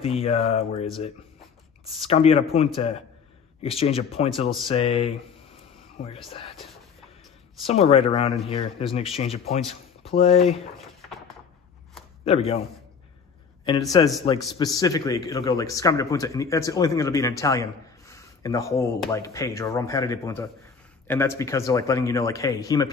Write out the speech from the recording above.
The, where is it? Scambio di Punta, exchange of points, it'll say, where is that? Somewhere right around in here, there's an exchange of points play. There we go. And it says, like, specifically, it'll go like Scambio di Punta, and that's the only thing that'll be in Italian in the whole, like, page, or Rompere di Punta. And that's because they're, like, letting you know, like, hey, HEMA.